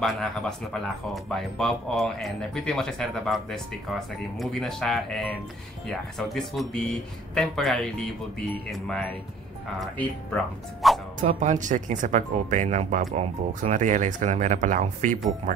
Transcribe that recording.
Nakakabasa na pala ako by Bob Ong, and I'm pretty much excited about this because naging movie na siya, and yeah, so this will be temporarily will be in my 8 prompt. So upon checking sa pag-open ng Bob Ong book, so na-realize ko na meron pala akong free bookmark.